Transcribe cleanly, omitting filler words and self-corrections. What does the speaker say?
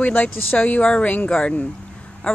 We'd like to show you our rain garden. Our